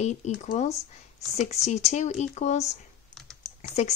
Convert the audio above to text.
8 equals, 62 equals, 60.